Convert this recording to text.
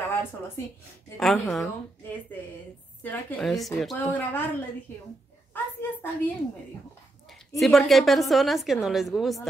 Grabar solo así. Le dije yo, ¿será que puedo grabar? Le dije yo. Ah, sí, está bien, me dijo. Sí, porque hay personas que no les gusta.